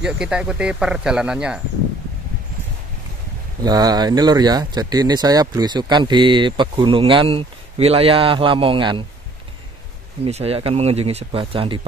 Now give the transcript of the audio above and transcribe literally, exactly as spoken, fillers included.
Yuk kita ikuti perjalanannya. Nah ini lur ya, jadi ini saya belusukan di pegunungan wilayah Lamongan. Ini saya akan mengunjungi sebuah candi.